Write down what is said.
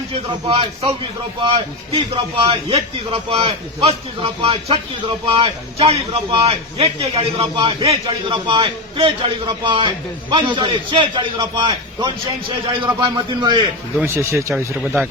25 रुपये, 26 रुपये, 30 रुपये, 31 रुपये, 35 रुपये, 36 रुपये, 40 रुपये, 41 रुपये, 42 रुपये, 43 रुपये, 45, 46 रुपये, 246 रुपये मतीन भाई. 246 रुपये 10.